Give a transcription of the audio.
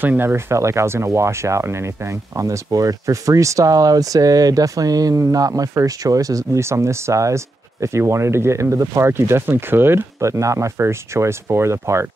Never felt like I was gonna wash out in anything on this board. For freestyle, I would say definitely not my first choice, at least on this size. If you wanted to get into the park, you definitely could, but not my first choice for the park.